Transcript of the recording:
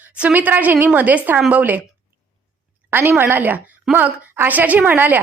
सुमित्राजींनी मध्येच थांबवले आणि म्हणाल्या. मग आशाजी म्हणाल्या.